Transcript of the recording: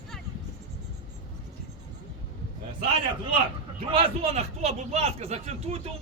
Саня, друга зона, хто, будь ласка, заакцентуйте.